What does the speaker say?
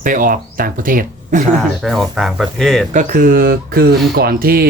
ไปออกต่างประเทศ ใช่ไปออกต่างประเทศ ก็คือคืนก่อนที่